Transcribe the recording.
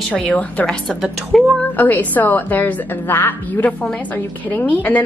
Show you the rest of the tour. Okay, so there's that beautifulness. Are you kidding me? And then